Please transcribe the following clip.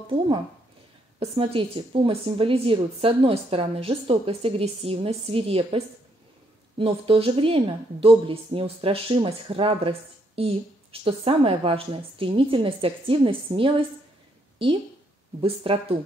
Пума. Посмотрите, пума символизирует с одной стороны жестокость, агрессивность, свирепость, но в то же время доблесть, неустрашимость, храбрость и, что самое важное, стремительность, активность, смелость и быстроту.